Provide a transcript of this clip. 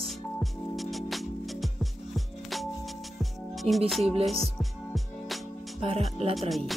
Invisibles para la trabilla.